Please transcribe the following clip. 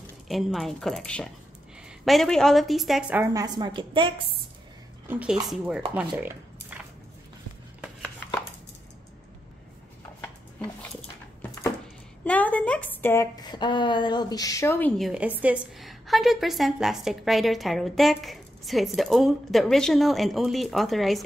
in my collection. By the way, all of these decks are mass market decks, in case you were wondering. Okay. Now the next deck that I'll be showing you is this 100% plastic Rider Tarot deck. So it's the original and only authorized